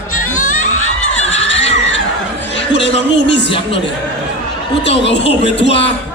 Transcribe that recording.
ผู้ใดมางูมีเสียงเนาะเนี่ย ผู้เจ้าก็โว้ไปทั่ว